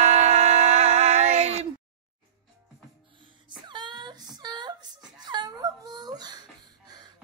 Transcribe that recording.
Sir, this is terrible.